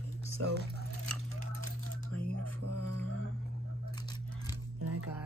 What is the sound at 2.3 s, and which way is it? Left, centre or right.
Music, right.